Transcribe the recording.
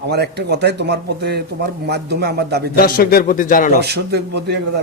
আমার একটা কথাই তোমার প্রতি, তোমার মাধ্যমে আমার দাবি থাকবে। দর্শকদের প্রতি জানানো। দর্শকদের প্রতি একটা।